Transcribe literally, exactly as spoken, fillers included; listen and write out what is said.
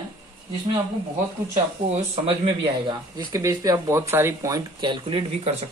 जिसमें आपको बहुत कुछ आपको समझ में भी आएगा, जिसके बेस पे आप बहुत सारी पॉइंट कैलकुलेट भी कर सकते।